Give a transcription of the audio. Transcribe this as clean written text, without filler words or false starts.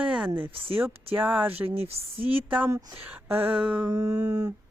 Мене, всі обтяжені, всі там.